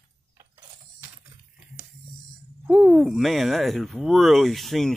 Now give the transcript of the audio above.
Whoo, man, that has really seen